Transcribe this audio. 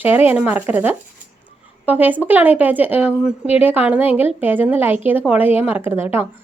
Share ചെയ്യാനും മറക്കരുത്. ഇപ്പോൾ ഫേസ്ബുക്കിലാണ് ഈ പേജ് വീഡിയോ കാണുന്നതെങ്കിൽ പേജൊന്ന് ലൈക്ക് ചെയ്ത് ഫോളോ ചെയ്യാൻ മറക്കരുത് കേട്ടോ.